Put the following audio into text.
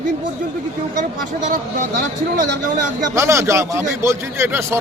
দিন পর্যন্ত কি কেউ কারো পাশে দাঁড়াচ্ছিল না, যার কারণে আজকে না না, আমি বলছি যে এটা।